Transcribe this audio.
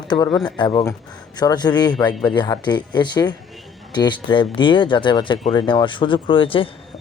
করতে পারবেন এবং সরাসরি বাইক বাড়ি হাটে এসে টেস্ট ড্রাইভ দিয়ে যাচাই বাছাই করে নেওয়ার সুযোগ রয়েছে।